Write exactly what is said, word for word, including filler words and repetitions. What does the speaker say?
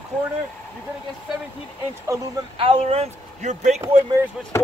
Corner, you're gonna get seventeen inch aluminum alloy rims, your breakaway mirrors, which